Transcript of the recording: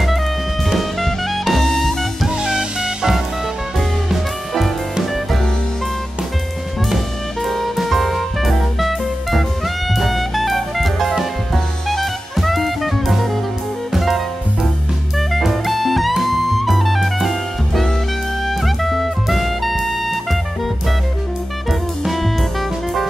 (no speech)